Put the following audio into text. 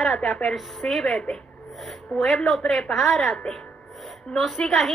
Apercíbete. Pueblo, prepárate. No sigas.